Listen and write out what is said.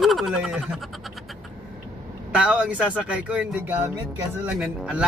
Wala yan. Tao ang isasakay ko, hindi gamit. Kaso lang, ang